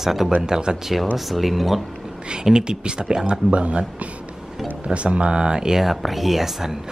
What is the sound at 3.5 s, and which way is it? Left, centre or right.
Speech, right.